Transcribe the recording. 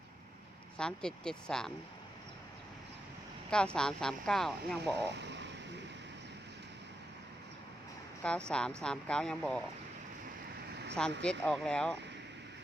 3773 9339 ยังบ่ออก 9339 ยังบ่ออก 37 ออกแล้ว